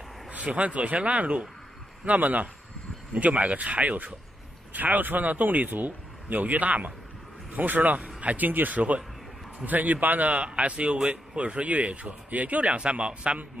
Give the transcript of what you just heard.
喜欢走些烂路，那么呢，你就买个柴油车。柴油车呢，动力足，扭矩大嘛，同时呢还经济实惠。你像一般的 SUV 或者说越野车，也就两三毛、3